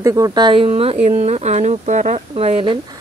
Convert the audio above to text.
കൂട്ടായ്മ ഇന്ന് ആനൂപ്പാറ വയലിൽ.